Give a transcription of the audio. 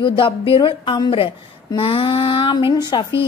யுதப்பிருல் அம்ர் மா மின்.